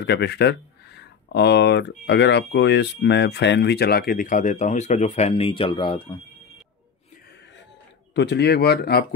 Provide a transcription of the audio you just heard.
Capacitor. और अगर आपको इस मैं फ़ैन भी चला के दिखा देता हूँ, इसका जो फ़ैन नहीं चल रहा था। तो चलिए एक बार आपको।